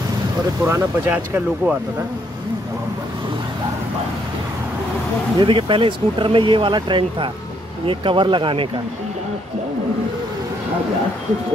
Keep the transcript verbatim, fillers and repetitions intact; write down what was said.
और ये पुराना बजाज का लोगो आता था। ये देखिए, पहले स्कूटर में ये वाला ट्रेंड था, ये कवर लगाने का।